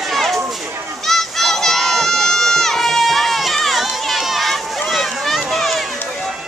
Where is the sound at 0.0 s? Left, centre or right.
Centre.